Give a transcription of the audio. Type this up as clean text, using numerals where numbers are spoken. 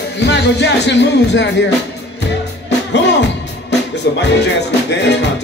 Michael Jackson moves out here. Come on. It's a Michael Jackson dance contest.